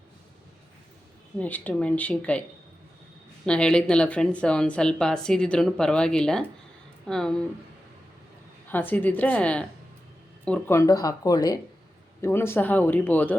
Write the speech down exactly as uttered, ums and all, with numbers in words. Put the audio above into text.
Next ಮೆಣಸಿನ್ಕಾಯಿ. ನಾ ಹೇಳಿದ್ನಲ್ಲ ಫ್ರೆಂಡ್ಸ್, ಒಂದು ಸ್ವಲ್ಪ ಹಸಿದಿದ್ರೂ ಪರವಾಗಿಲ್ಲ, ಹಸಿದಿದ್ದರೆ ಹುರ್ಕೊಂಡು ಹಾಕ್ಕೊಳ್ಳಿ. ಇವನು ಸಹ ಹುರಿಬೋದು.